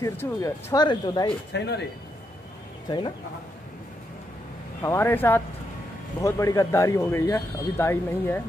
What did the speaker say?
छिर्छु छ रे तो दाई। छैन रे। छैन? हमारे साथ बहुत बड़ी गद्दारी हो गई है, अभी दाई नहीं है।